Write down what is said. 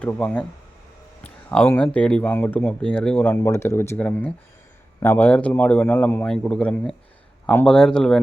இருப்பாங்க. அவங்க தேடி வாங்கட்டும் அப்படிங்கிறதையும் ஒரு அன்போடு தெரிவிச்சுக்கிறோமுங்க. 40,000த்தில் மாடு வேணாலும் நம்ம வாங்கி கொடுக்குறோமுங்க. 50,000த்தில்.